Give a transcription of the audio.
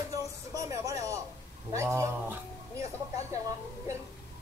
分钟18秒罢了哦。来，哇！你有什么感想吗？跟。